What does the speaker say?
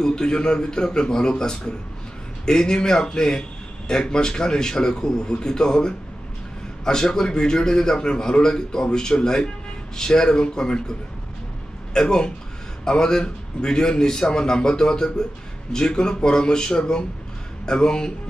উত্তেজনার ভিতরে আপনি ভালো কাজ করেন। এই নিয়মে আপনি এক মাস খান, ইনশাআল্লাহ খুব উপকৃত হবেন। আশা করি ভিডিওটা যদি আপনার ভালো লাগে তো অবশ্যই লাইক, শেয়ার এবং কমেন্ট করবেন। এবং আমাদের ভিডিওর নিচে আমার নাম্বার দেওয়া থাকবে, যে কোনো পরামর্শ এবং